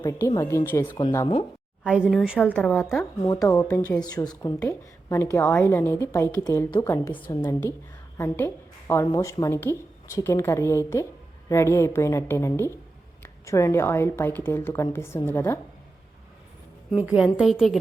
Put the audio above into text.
పెట్టి మగ్గించేసుకుందాము. 5 నిమిషాల తర్వాత మూత ఓపెన్ చేసి చూసుకుంటే మనకి ఆయిల్ అనేది పైకి తేలుతూ కనిపిస్తుందండి. అంటే ఆల్మోస్ట్ మనకి చికెన్ కర్రీ అయితే రెడీ అయిపోయినట్టేనండి. చూడండి, ఆయిల్ పైకి తేలుతూ కనిపిస్తుంది కదా. మీకు ఎంతైతే